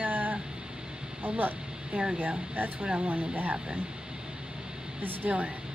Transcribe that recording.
Oh look, there we go. That's what I wanted to happen. It's doing it.